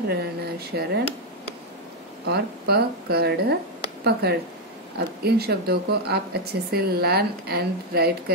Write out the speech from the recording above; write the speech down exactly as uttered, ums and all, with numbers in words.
शरण और पकड़ पकड़। अब इन शब्दों को आप अच्छे से learn and right.